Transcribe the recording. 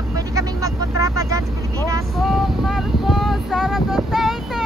Pwede kaming magkontrata dyan sa Pilipinas. Bongbong Marcos, Sara Duterte.